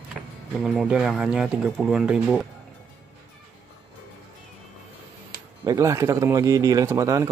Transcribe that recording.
Dengan modal yang hanya 30-an ribu. Baiklah, kita ketemu lagi di lain kesempatan.